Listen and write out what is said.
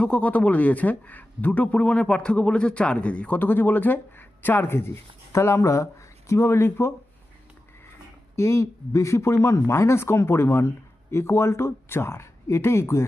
পার্থক্য কত বলে দিয়েছে? দুটো পরিমাণের পার্থক্য বলেছে 4 কেজি। কত কেজি বলেছে? 4 কেজি। তাহলে আমরা কিভাবে লিখব? এই বেশি পরিমাণ মাইনাস কম পরিমাণ ইকুয়াল টু 4, এটাই ইকুয়েশন।